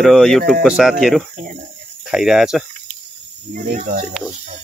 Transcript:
मेरो युट्युबको साथीहरू खाइरहेछ।